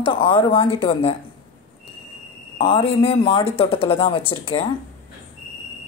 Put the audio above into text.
மொத்தம் 6 வாங்கிட்டு வந்தேன். 6யுமே மாடி தோட்டத்தில் தான் வச்சுருக்கேன்.